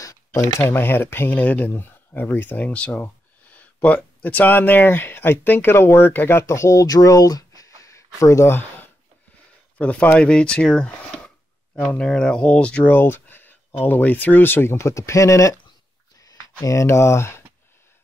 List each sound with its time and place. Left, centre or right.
0.0 s a sound: left
0.7 s speech: left
9.8 s speech: centre
12.9 s speech: left